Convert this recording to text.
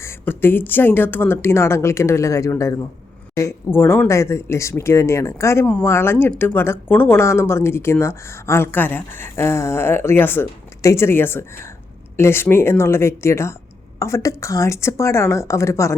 പ്രത്യേകിച്ച് അതിന്റെ അകത്ത് വന്നിട്ട് ഈ നാടകം കളിക്കേണ്ട വല്ല കാര്യമുണ്ടായിരുന്നു? പക്ഷേ ഗുണമുണ്ടായത് ലക്ഷ്മിക്ക് തന്നെയാണ്. കാര്യം വളഞ്ഞിട്ട് ഇവിടെ കുണു കുണാന്നും പറഞ്ഞിരിക്കുന്ന ആൾക്കാരെ റിയാസ്, പ്രത്യേകിച്ച് റിയാസ്, ലക്ഷ്മി എന്നുള്ള വ്യക്തിയുടെ അവരുടെ കാഴ്ചപ്പാടാണ് അവർ പറഞ്ഞത്.